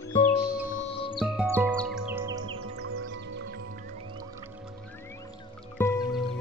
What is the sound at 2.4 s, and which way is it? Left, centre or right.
Music, right.